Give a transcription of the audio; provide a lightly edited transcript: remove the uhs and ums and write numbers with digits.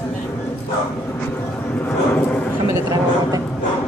Déjame le traigo bote.